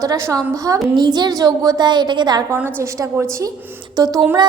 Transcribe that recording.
যতটা সম্ভব নিজের যোগ্যতায় এটাকে দাঁড় করানোর চেষ্টা করছি। তো তোমরা